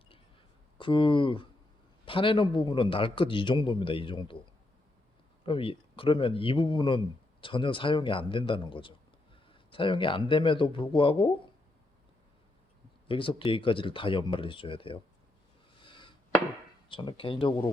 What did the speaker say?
그 파내는 부분은 날끝 이 정도입니다. 이 정도. 그러면 이 부분은 전혀 사용이 안 된다는 거죠. 사용이 안 됨에도 불구하고 여기서부터 여기까지를 다 연마를 해줘야 돼요. 저는 개인적으로.